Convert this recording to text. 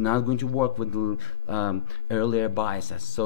Not going to work with earlier biases. So.